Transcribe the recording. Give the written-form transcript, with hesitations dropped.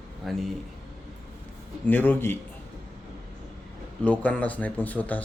आणि निरोगी लोकांनाच नाही पण स्वतः.